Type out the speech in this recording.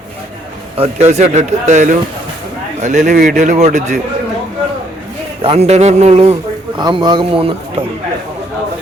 അത്യാവശ്യം ഇട്ടിട്ട് എന്തായാലും, അല്ലെങ്കിൽ വീഡിയോയിൽ പൊടിച്ച് രണ്ടെണ്ണം ഇടണുള്ളൂ. ആ ഭാഗം മൂന്ന് കേട്ടോ.